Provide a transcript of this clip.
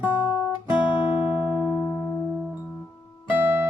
(no speech)